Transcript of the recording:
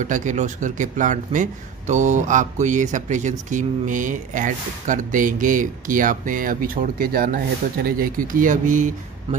Toyota Kirloskar के plant में, तो आपको ये सेपरेशन स्कीम में ऐड कर देंगे कि आपने अभी छोड़ के जाना है तो चले जाए, क्योंकि अभी।